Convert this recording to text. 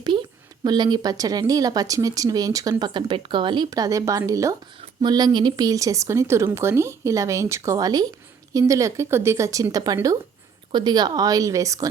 ముల్లంగి పచ్చడి అండి. ఇలా పచ్చిమిర్చిని వేయించుకొని పక్కన పెట్టుకోవాలి. ఇప్పుడు అదే బాండిలో ముల్లంగిని పీల్ చేసుకొని తురుముకొని ఇలా వేయించుకోవాలి. ఇందులోకి కొద్దిగా చింతపండు, కొద్దిగా ఆయిల్ వేసుకొని.